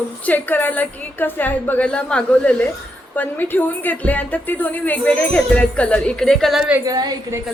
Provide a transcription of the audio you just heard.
Check करायला की कसे आहेत बघायला मागवलेले, पण मी ठेवून घेतले आणि तर ती दोन्ही वेगवेगळे घेतलेले आहेत कलर. इकडे कलर वेगळा आहे, इकडे कलर.